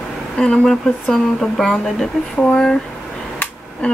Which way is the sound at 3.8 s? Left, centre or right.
Left.